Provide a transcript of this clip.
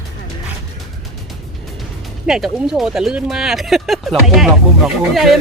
อยากจะอุ้มโชว์แต่ลื่นมาก ลองอุ้มลองอุ้มลองอุ้ม ใหญ่.